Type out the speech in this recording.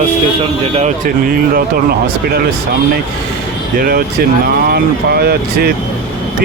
Station, যেটা হচ্ছে নীলরতন হসপিটালের সামনে, যেটা হচ্ছে নান পাওয়া যাচ্ছে।